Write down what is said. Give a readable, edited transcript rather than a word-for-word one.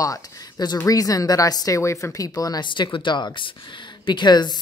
There's a reason that I stay away from people and I stick with dogs, because